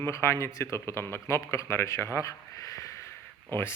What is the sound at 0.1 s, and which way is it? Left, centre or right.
Speech, left.